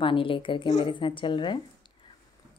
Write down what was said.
पानी लेकर के मेरे साथ चल रहा है।